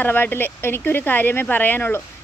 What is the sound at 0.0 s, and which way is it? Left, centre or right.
A woman's voice, left.